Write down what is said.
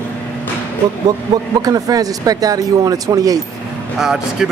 What can the fans expect out of you on the 28th? Just give